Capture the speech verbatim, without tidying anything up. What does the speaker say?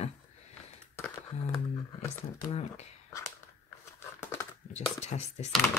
Um, is that black? Let me just test this out.